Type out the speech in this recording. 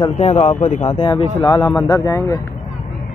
चलते हैं तो आपको दिखाते हैं। अभी फ़िलहाल हम अंदर जाएंगे।